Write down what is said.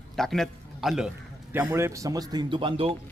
टाकण्यात आलं. त्यामुळे समस्त हिंदू बांधव.